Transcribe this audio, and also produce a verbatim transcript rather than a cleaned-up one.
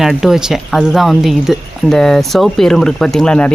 நட்டு வச்சேன். அதுதான் வந்து இது. இந்த சோப்பு எறும்பு இருக்குது பார்த்தீங்களா, நிறைய.